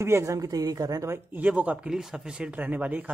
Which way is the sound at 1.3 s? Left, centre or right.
Right.